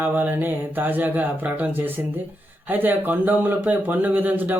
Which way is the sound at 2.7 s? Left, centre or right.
Right.